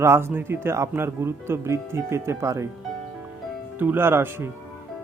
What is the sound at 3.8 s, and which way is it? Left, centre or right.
Speech, right.